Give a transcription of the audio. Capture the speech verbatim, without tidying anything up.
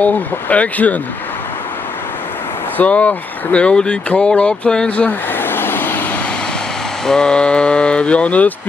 Og action. Så laver vi lige en kort optagelse. Uh, vi var nede.